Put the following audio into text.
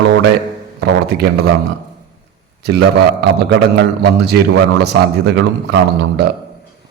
പ്രവർത്തിക്കേണ്ടതാണ്. ചില്ലറ അപകടങ്ങൾ വന്നു ചേരുവാനുള്ള സാധ്യതകളും കാണുന്നുണ്ട്.